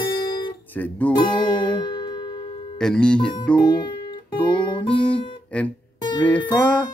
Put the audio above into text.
Say do and mi here, do, do, mi, and re, fa.